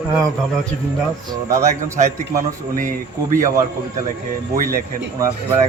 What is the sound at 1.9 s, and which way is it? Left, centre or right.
Speech, right.